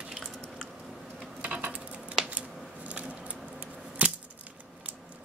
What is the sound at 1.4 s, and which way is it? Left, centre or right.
Coin, right.